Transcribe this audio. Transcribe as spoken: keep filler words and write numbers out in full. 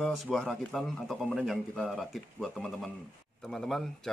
Sebuah rakitan atau komponen yang kita rakit buat teman-teman. Teman-teman.